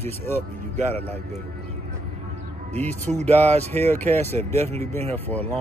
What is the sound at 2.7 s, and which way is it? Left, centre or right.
Speech, centre.